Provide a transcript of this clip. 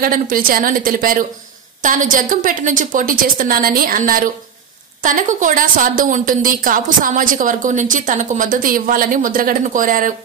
పిలిచాను అని తెలిపారు. తాను జగ్గంపేట నుంచి పోటీ చేస్తున్నానని అన్నారు. తనకు కూడా స్వార్థం ఉంటుంది. కాపు సామాజిక వర్గం నుంచి తనకు మద్దతు ఇవ్వాలని ముద్రగడను కోరారు.